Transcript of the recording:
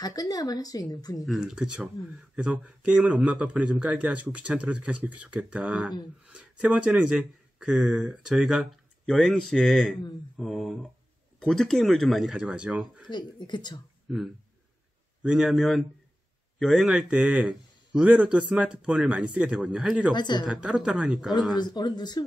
다 끝내야만 할 수 있는 분위기. 그쵸. 그래서 게임은 엄마 아빠 폰에 좀 깔게 하시고 귀찮더라도 그렇게 하시는 게 좋겠다. 세 번째는 이제 그 저희가 여행 시에 보드 게임을 좀 많이 가져가죠. 네, 그쵸. 왜냐하면 여행할 때 의외로 또 스마트폰을 많이 쓰게 되거든요. 할 일이 없고 맞아요. 다 따로따로 하니까. 어른들 술.